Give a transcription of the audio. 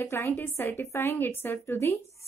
The client is certifying itself to the